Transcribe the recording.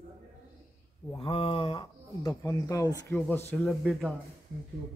वहाँ दफन था, उसके ऊपर स्लेब भी था उनके ऊपर।